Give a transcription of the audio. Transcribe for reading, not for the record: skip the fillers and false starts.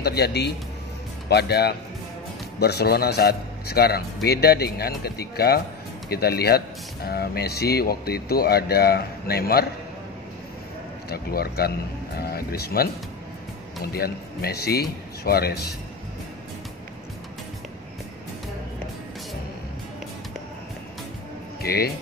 Terjadi pada Barcelona saat sekarang. Beda dengan ketika kita lihat Messi waktu itu ada Neymar, kita keluarkan Griezmann, kemudian Messi, Suarez. Oke.